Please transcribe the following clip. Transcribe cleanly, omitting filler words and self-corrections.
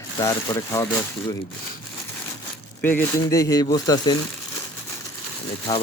তারপরে খাওয়া দাওয়া শুরু হইব। প্যাকেটিং দেখেই বুঝতেছেন মানে খাবার।